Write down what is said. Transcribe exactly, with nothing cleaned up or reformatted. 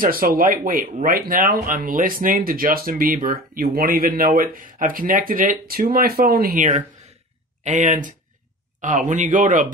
Are so lightweight. Right now, I'm listening to Justin Bieber. You won't even know it. I've connected it to my phone here, and uh, when you go to